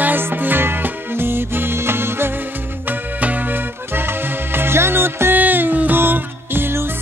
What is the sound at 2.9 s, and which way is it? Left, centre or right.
Music, right.